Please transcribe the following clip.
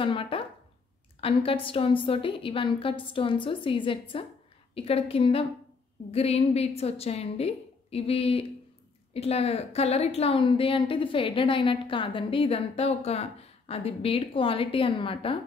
అనమాట. Uncut stones తోటి, ఇవి అన్కట్ స్టోన్స్ సీజెట్స్. ఇక్కడ కింద గ్రీన్ బీడ్స్ వచ్చాయండి. ఇవి ఇట్లా కలర్ ఇట్లా ఉంది అంటే ఇది ఫేడెడ్ అయినట్టు కాదండి, ఇదంతా ఒక అది బీడ్ క్వాలిటీ అనమాట.